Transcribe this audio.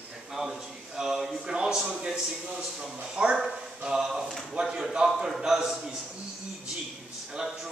Technology. You can also get signals from the heart. What your doctor does is EEG, it's